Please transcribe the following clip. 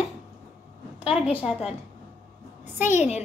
ጠርገሻታል። እሰይ የኔ።